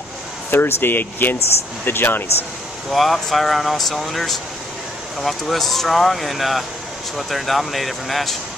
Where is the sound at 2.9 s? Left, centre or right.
Centre.